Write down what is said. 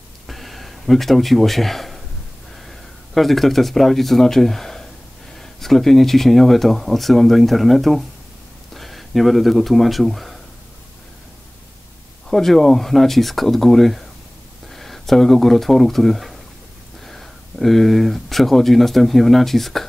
Wykształciło się. Każdy, kto chce sprawdzić, co znaczy sklepienie ciśnieniowe, to odsyłam do internetu. Nie będę tego tłumaczył. Chodzi o nacisk od góry całego górotworu, który przechodzi następnie w nacisk.